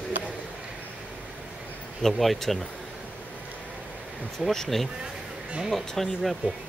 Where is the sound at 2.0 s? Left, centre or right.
Centre.